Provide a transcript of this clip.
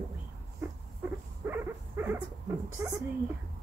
That's what we want to see.